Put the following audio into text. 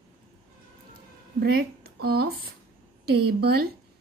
Breadth of table.